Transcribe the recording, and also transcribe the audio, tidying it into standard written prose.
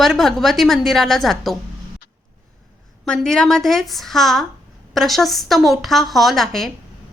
वर भगवती मंदिराला जातो. मंदिरामध्येच हा प्रशस्त मोठा हॉल आहे.